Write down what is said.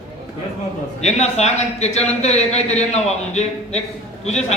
हेच महत्वाचं. यांना सांग आणि त्याच्यानंतर हे काहीतरी यांना म्हणजे एक तुझे.